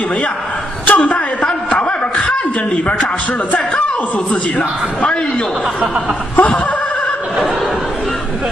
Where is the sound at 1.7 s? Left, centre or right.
Left.